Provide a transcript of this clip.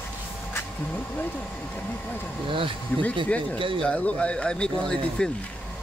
You can make later. You can make later. Yeah. You make theater. I make only the film.